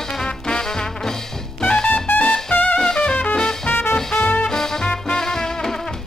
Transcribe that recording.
(no speech)